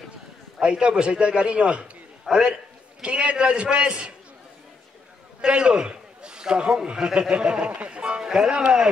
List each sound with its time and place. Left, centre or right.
0.6 s a man's voice: centre
2.2 s a man's voice: centre
3.0 s a man's voice: right
5.4 s a man's voice: centre